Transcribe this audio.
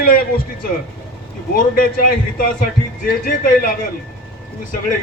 या गोष्टीचं की बोर्ड्याच्या हितासाठी जे जे काही लागल तुम्ही सगळे.